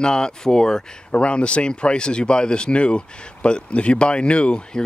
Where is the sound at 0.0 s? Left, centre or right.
Centre.